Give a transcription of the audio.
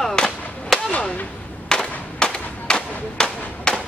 Come on.